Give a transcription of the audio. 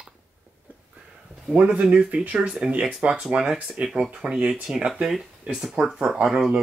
One of the new features in the Xbox One X April 2018 update is support for auto